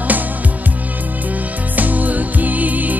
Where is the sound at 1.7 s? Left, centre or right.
Right.